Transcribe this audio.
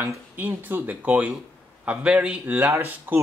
Into the coil a very large